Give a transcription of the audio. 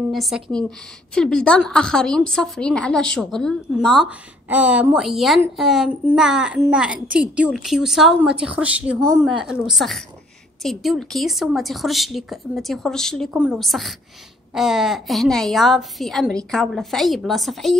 الناس ساكنين في البلدان الآخرين مسافرين على شغل ما معين، ما تيديو الكيوسه وما تخرجش لهم الوسخ، تيديو الكيس وما تخرجش لكم الوسخ هنايا في أمريكا ولا في اي بلاصة في اي.